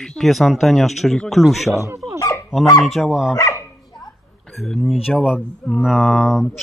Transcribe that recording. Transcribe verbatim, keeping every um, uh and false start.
Pies anteniarz, czyli klusia. Ona nie działa, nie działa na